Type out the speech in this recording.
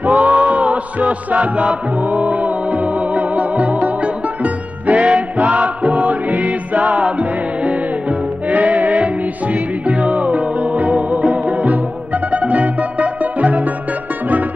Πόσο σ' αγαπώ, δεν θα χωρίζαμε εμείς οι δυο.